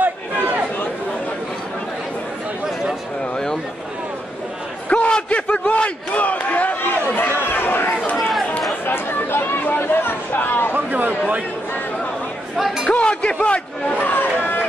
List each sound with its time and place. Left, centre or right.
4.8 s a sound: left
5.7 s a man's voice: left
7.2 s chatter: left
8.2 s chatter: centre
8.8 s speech: left
10.7 s a man's voice: right
12.5 s speech: centre
12.9 s a man's voice: left
13.9 s chatter: left